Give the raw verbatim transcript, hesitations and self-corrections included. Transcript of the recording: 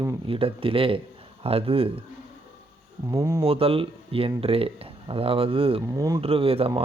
இடத்திலே அது மும்முதல் என்றே, அதாவது மூன்று விதமான.